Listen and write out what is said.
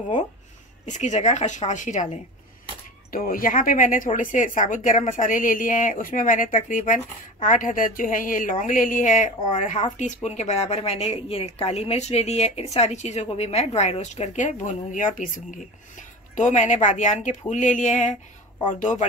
वो इसकी जगह खसखस ही डालें। तो यहाँ पे मैंने थोड़े से साबुत गरम मसाले ले लिए हैं, उसमें मैंने तकरीबन 8 अदद जो है ये लौंग ले ली है और हाफ़ टी स्पून के बराबर मैंने ये काली मिर्च ले ली है। इन सारी चीज़ों को भी मैं ड्राई रोस्ट करके भूनूंगी और पीसूंगी। तो मैंने बादियान के फूल ले लिए हैं और 2 बड़े।